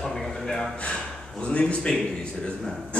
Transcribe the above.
Pumping up and down. I wasn't even speaking to you, so it doesn't matter.